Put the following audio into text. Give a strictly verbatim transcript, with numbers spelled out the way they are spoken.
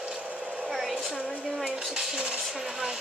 Alright, so I'm gonna get my M sixteen just kind of hide.